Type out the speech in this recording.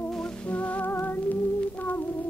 Se mit en